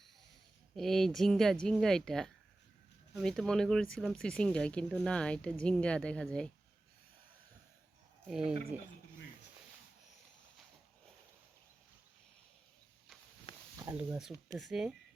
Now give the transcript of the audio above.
এই ঝিঙ্গা, ঝিঙ্গা এটা আমি তো মনে করেছিলাম চিচিঙ্গা, কিন্তু না, এটা ঝিঙ্গা দেখা যায়। এই যে আলু গাছ উঠতেছে।